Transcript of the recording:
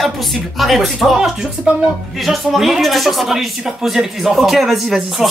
Impossible. Arrête, c'est pas moi, je te jure que c'est pas moi. Les gens sont mariés, lui il reste encore dans les lits superposés avec les enfants. Ok, vas-y, vas-y.